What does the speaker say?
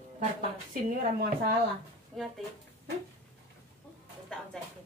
Bar vaksin ini ora masalah. Ngerti? Tak oncek.